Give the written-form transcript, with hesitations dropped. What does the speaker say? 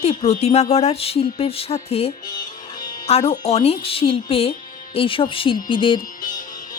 প্রতিমা গড়ার শিল্পের সাথে আরও অনেক শিল্পে এইসব শিল্পীদের।